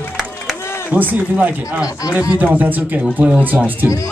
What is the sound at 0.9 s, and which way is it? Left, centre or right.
Speech, right.